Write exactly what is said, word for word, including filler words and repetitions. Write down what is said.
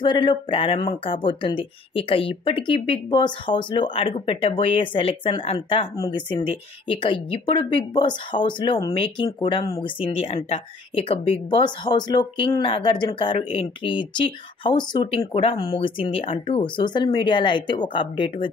త్వరలో ప్రారంభం కాబోతుంది. ఇక ఇప్పటికీ బిగ్ బాస్ హౌస్లో అడుగు పెట్టబోయే సెలెక్షన్ అంతా ముగిసింది. ఇక ఇప్పుడు బిగ్ బాస్ హౌస్లో మేకింగ్ కూడా ముగిసింది అంట. ఇక బిగ్ బాస్ హౌస్లో కింగ్ నాగార్జున గారు ఎంట్రీ ఇచ్చి హౌస్ షూటింగ్ కూడా ముగిసింది అంటూ సోషల్ మీడియాలో అయితే ఒక అప్డేట్.